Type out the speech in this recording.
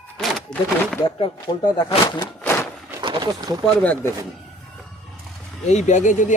হ্যাঁ, দেখুন ব্যাগটার খোলটা দেখাচ্ছি, কত সুপার ব্যাগ। দেখুন এই ব্যাগে যদি